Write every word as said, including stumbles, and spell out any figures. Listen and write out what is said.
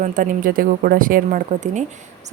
ಅಂತ ನಿಮ್ಮ ಜೊತೆಗೂ ಕೂಡ ಶೇರ್ ಮಾಡ್ಕೋತೀನಿ. ಸೊ.